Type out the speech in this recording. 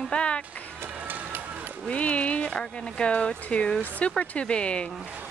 Back. We are gonna go to Supertubing.